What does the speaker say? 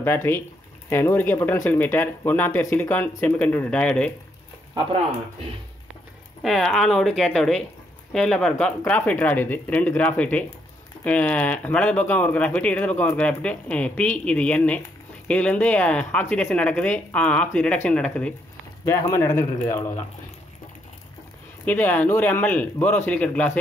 Battery, 100 K potential meter, 1 ampere silicon semiconductor diode, அப்புறம் anode, cathode எல்லாம் பாருங்க. Graphite rod இது, ரெண்டு கிராஃபைட்டு, வலது பக்கம் ஒரு கிராஃபைட்டு, இடது பக்கம் ஒரு கிராஃபைட்டு, பி இது என்னு. இதுலேருந்து ஆக்சிடேஷன் நடக்குது, ஆக்சி ரிடக்ஷன் நடக்குது, வேகமாக நடந்துகிட்டு இருக்குது, அவ்வளோதான். இது 100 ml borosilicate glass.